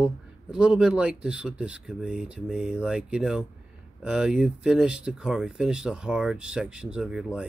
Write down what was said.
A little bit like this, what this could be to me. Like, you know, you finished the karma, you finished the hard sections of your life.